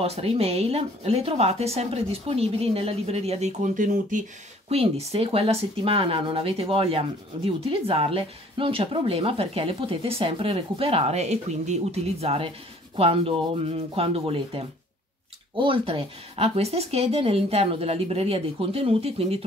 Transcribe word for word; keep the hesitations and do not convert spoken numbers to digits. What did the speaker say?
Vostra email, le trovate sempre disponibili nella libreria dei contenuti, quindi se quella settimana non avete voglia di utilizzarle non c'è problema, perché le potete sempre recuperare e quindi utilizzare quando, quando volete. Oltre a queste schede, nell'interno della libreria dei contenuti, quindi